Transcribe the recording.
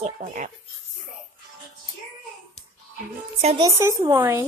Get one out. So this is one.